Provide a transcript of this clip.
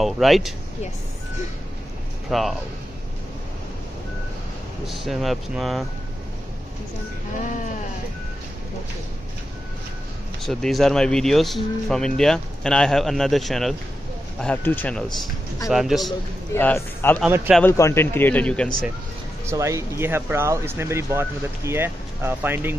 Right? Yes. Prao. इससे मैं अपना So these are my videos from India, and I have another channel. I have two channels. So I'm just I'm a travel content creator, you can say. So भाई ये है प्राव, इसने मेरी बहुत मदद की है finding.